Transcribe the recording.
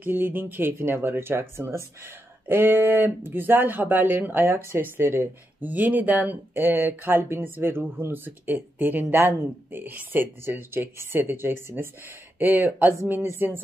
Emekliliğinin keyfine varacaksınız. Güzel haberlerin ayak sesleri yeniden kalbiniz ve ruhunuzu derinden hissedeceksiniz. Azminizin